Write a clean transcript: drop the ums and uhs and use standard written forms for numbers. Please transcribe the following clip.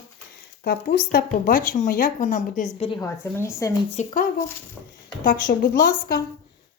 Капуста, побачимо, як вона буде зберігатися. Мені самі цікаво. Так що, будь ласка,